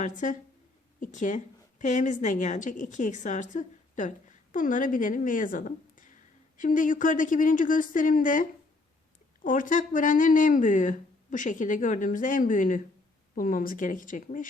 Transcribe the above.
Artı 2. P'miz ne gelecek? 2x artı 4. Bunları bilelim ve yazalım. Şimdi yukarıdaki birinci gösterimde ortak bölenlerin en büyüğü, bu şekilde gördüğümüzde en büyüğünü bulmamız gerekecekmiş.